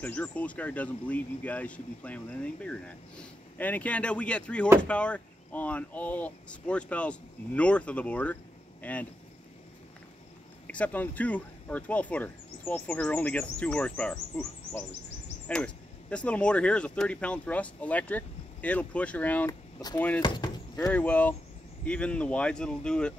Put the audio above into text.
Because your Coast Guard doesn't believe you guys should be playing with anything bigger than that. And in Canada, we get 3 horsepower on all Sportspals north of the border, and except on the 2 or 12 footer. The 12 footer only gets 2 horsepower. Ooh, a lot of words. Anyways, this little motor here is a 30-pound thrust electric. It'll push around the pointed very well. Even the wides, it'll do it.